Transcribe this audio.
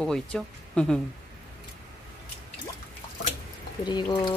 보고 있죠? 그리고.